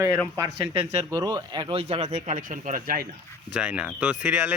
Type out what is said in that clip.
এরকম পার্সেন্টেজের গরু একই জায়গা থেকে কালেকশন করা যায় না। যায় না। তো সিরিয়ালে।